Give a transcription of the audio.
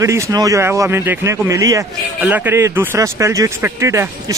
तगड़ी स्नो जो है वो हमें देखने को मिली है। अल्लाह करे दूसरा स्पेल जो एक्सपेक्टेड है।